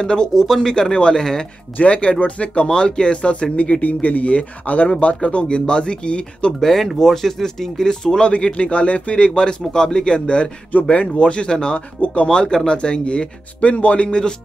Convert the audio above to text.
अंदर वो ओपन भी करने वाले हैं। जैक एडवर्ड्स ने कमाल किया इस साल सिडनी की टीम के लिए। अगर मैं बात करता हूं गेंदबाजी की तो बेन ड्वार्शुइस ने इस टीम के लिए 16 विकेट निकाले हैं। फिर एक बार इस मुकाबले के अंदर जो बेन ड्वार्शुइस है ना वो कमाल करना चाहेंगे। स्पिन बॉलिंग में जो